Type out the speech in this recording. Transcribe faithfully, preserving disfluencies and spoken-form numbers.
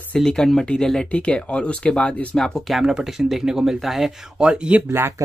Silicon material है, ठीक है। और उसके बाद इसमें आपको कैमरा प्रोटेक्शन देखने को मिलता है और ये ब्लैक।